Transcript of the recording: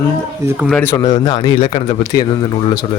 இதுக்கு முன்னாடி சொன்னது வந்து அணி இலக்கணத்தை பற்றி எந்தெந்த நூலில்.